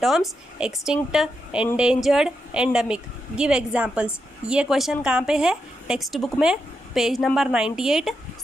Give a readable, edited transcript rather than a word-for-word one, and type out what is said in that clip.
Terms extinct, endangered, endemic. Give examples. ये question कहाँ पे है? टेक्स्ट बुक में, पेज नंबर 98।